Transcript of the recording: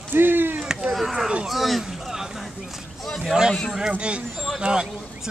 8, 9.